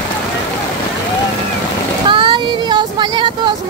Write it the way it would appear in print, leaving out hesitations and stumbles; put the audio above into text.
Ay, Dios, mañana todos.